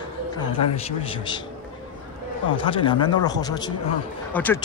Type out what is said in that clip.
正好在这休息休息。啊，它这两边都是候车区啊。啊，这。